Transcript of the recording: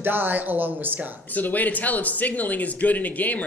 Die along with Scott. So the way to tell if signaling is good in a game or